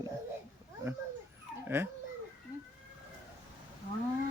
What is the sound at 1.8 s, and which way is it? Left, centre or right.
Speech, centre.